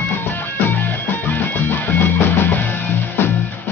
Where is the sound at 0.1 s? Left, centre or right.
Left.